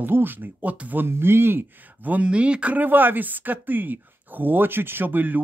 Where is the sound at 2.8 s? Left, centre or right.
Right.